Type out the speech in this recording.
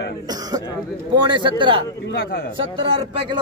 6.75, 17 रुपए किलो।